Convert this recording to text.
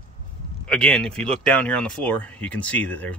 Again, if you look down here on the floor, you can see that there's